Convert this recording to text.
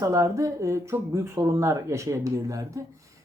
Çok büyük sorunlar yaşayabilirlerdi.